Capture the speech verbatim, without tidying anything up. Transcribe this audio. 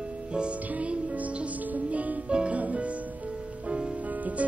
This time's just for me because it's.